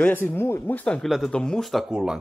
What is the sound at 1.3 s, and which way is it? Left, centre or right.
Speech, centre.